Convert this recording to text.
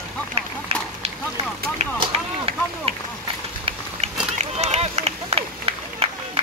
Komm, komm, komm, komm, komm, komm.